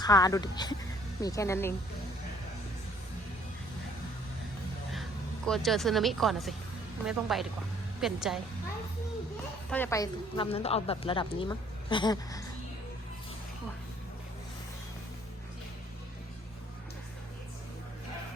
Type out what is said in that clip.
คาดูดิ มีแค่นั้นเอง กลัวเจอสึนามิก่อนนะสิ ไม่ต้องไปดีกว่า เปลี่ยนใจ ถ้าจะไปลำนั้นต้องเอาแบบระดับนี้มั้ง